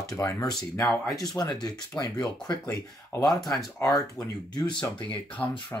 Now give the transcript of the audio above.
Divine Mercy. Now, I just wanted to explain real quickly. A lot of times art, when you do something, it comes from